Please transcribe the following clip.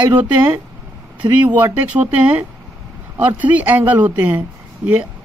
होते हैं, 3 वर्टेक्स होते हैं और 3 एंगल होते हैं। ये।